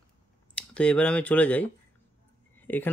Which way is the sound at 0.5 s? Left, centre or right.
Centre.